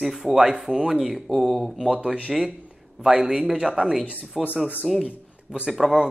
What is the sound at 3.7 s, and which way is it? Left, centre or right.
Speech, right.